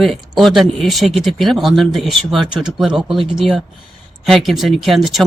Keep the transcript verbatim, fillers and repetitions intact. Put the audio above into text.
Oradan işe gidip gelip onların da eşi var, çocukları okula gidiyor. Her kimsenin kendi çam